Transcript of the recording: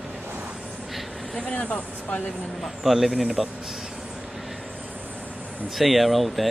Living in a Box by Living in a Box. By Living in a Box. And see how old that.